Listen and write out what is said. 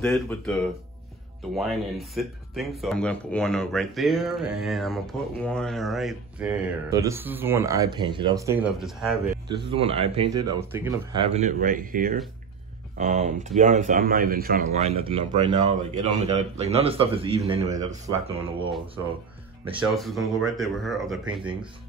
Did with the wine and sip thing. So I'm gonna put one right there, and I'm gonna put one right there. So this is the one I painted. I was thinking of just have it. This is the one I painted. I was thinking of having it right here. To be honest, I'm not even trying to line nothing up right now. Like, it don't got, like, none of the stuff is even anyway. I just slapped them on the wall. So Michelle's is gonna go right there with her other paintings.